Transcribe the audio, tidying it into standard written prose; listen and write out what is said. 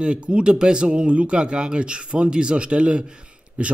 Gute Besserung, Luka Garic, von dieser Stelle. Wir